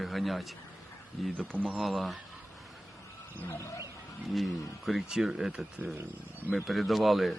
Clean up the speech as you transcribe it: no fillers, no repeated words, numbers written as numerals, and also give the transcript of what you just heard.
Ганять і допомагала. І коректир, этот, ми передавали.